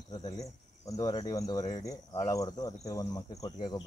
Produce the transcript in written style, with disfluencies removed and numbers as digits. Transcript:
ನಂತರದಲ್ಲಿ 1.5 ಅಡಿ 1.5 ಅಡಿ ಆಳ ಹೊಡೆದು ಅದಕ್ಕೆ ಒಂದು ಮಂಕಿ ಕೊಟ್ಟಿಗೆ ಗೊಬ್ಬರ.